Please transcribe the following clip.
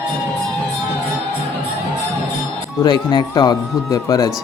বন্ধুরা, এখানে একটা অদ্ভুত ব্যাপার আছে।